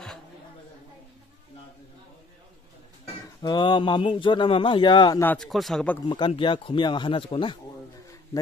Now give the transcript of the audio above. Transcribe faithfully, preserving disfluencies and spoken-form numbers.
Mamung jo na mama ya na chkol sagba makan bia khumi ang hana chkona.